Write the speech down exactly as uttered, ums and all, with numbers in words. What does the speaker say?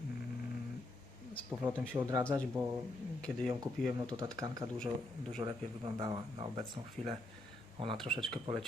z powrotem się odradzać, bo kiedy ją kupiłem, no to ta tkanka dużo, dużo lepiej wyglądała. Na obecną chwilę ona troszeczkę poleciała.